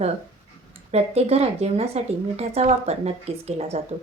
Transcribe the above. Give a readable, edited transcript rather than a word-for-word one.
प्रत्येक घरात जेवणासाठी मिठाचा वापर नक्कीच केला जातो.